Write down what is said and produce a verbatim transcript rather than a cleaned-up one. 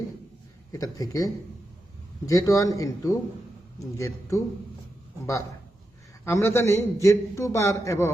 এটা থেকে Z one into Z two bar। আমরা জানি জেড টু বার এবং।